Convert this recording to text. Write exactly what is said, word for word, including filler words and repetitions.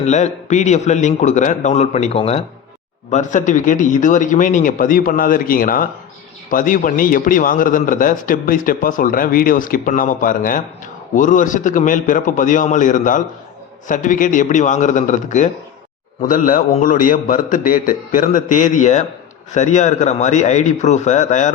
பிடிஎஃப்ல link கொடுக்குறேன், download பண்ணிக்கோங்க. Birth certificate இது வரைக்குமே நீங்கள் பதிவு பண்ணாத இருக்கீங்கன்னா பதிவு பண்ணி எப்படி வாங்குறதுன்றத ஸ்டெப் பை ஸ்டெப்பாக சொல்கிறேன். வீடியோவை ஸ்கிப் பண்ணாமல் பாருங்கள். ஒரு வருஷத்துக்கு மேல் பிறப்பு பதிவாமல் இருந்தால் சர்டிஃபிகேட் எப்படி வாங்குறதுன்றதுக்கு முதல்ல உங்களுடைய பர்த் டேட்டு, பிறந்த தேதியை சரியாக இருக்கிற மாதிரி ஐடி ப்ரூஃபை தயார்.